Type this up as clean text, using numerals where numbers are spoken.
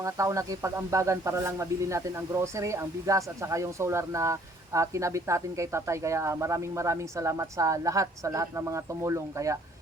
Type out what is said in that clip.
Mga tao nakipag-ambagan para lang mabili natin ang grocery, ang bigas at saka yung solar na kinabit natin kay tatay. Kaya maraming maraming salamat sa lahat ng mga tumulong. Kaya